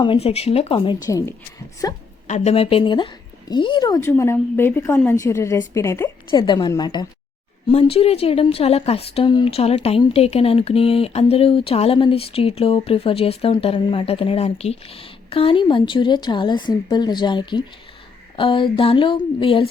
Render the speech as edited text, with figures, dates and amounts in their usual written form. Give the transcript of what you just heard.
Comment సెక్షన్లో comment చేయండి. So అర్థమైపోయింది కదా, ఈరోజు మనం బేబీకార్న్ మంచూరియా రెసిపీని అయితే చేద్దామన్నమాట. మంచూరియా చేయడం చాలా కష్టం, చాలా టైం టేకెన్ అనుకుని అందరూ చాలామంది స్ట్రీట్లో ప్రిఫర్ చేస్తూ ఉంటారనమాట తినడానికి. కానీ మంచూరియా చాలా సింపుల్ నిజానికి. దానిలో వేయాల్సిన